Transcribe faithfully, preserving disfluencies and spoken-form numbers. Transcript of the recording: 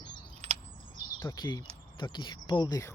Takiej, takich polnych.